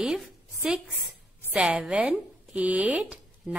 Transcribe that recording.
6, 7, 8,